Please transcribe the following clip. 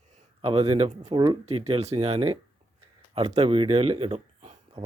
അപ്പോൾ ഇതിന്റെ full details ഞാൻ അടുത്ത വീഡിയോയിൽ ഇടും. അപ്പോൾ.